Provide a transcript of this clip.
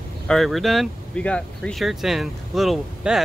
All right, we're done. We got free shirts and little bag.